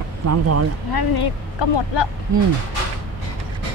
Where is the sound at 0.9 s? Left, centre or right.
Left.